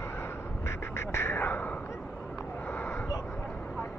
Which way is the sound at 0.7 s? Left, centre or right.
Left.